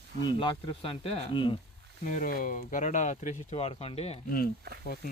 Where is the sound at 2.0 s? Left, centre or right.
Left.